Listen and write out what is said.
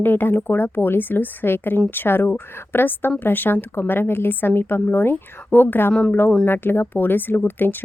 డేటాను కూడా పోలీసులు సేకరించారు. ప్రస్తుతం ప్రశాంత్ కొమరవెల్లి సమీపంలోని ఓ గ్రామంలో ఉన్నట్లుగా పోలీసులు గుర్తించిన.